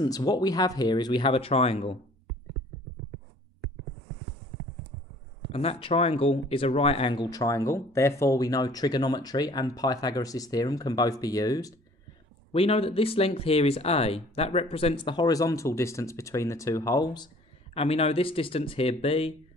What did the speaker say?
So what we have here is we have a triangle. And that triangle is a right angle triangle. Therefore, we know trigonometry and Pythagoras' theorem can both be used. We know that this length here is A. That represents the horizontal distance between the two holes. And we know this distance here, B,